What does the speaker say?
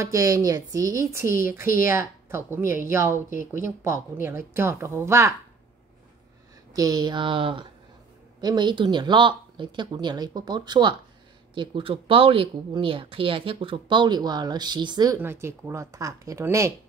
Ces niam txiv ib txhis qhia thaum kuv me nyuam yaus ces kuv yeej pom kuv niam lawv cog rau hauv vaj. Ces peb muaj ib tug niam hlob, lawv thiab kuv niam lawv paub paub tshuaj, ces kuv tsuas paub li kuv niam qhia thiab kuv tsuas paub li uas lawv siv xwb no ces kuv los tham qhia rau nej.